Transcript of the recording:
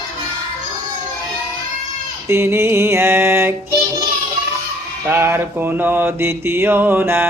তিনি এক, তার কোনো দ্বিতীয়।